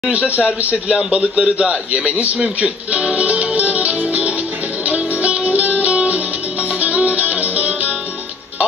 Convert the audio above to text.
Önünüze servis edilen balıkları da yemeniz mümkün.